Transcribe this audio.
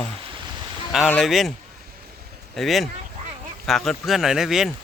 เอาเลยวิน เลยวิน ฝากเพื่อนๆหน่อยนะวิน